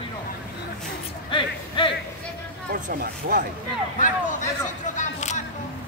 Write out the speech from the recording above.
Forza Marco, vai! Marco, vai al centrocampo, Marco!